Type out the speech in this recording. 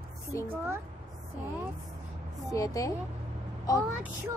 5, 6, 7, 8.